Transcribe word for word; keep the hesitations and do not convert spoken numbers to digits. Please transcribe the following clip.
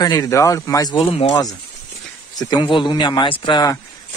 Carneiro hidráulico mais volumosa. Você tem um volume a mais para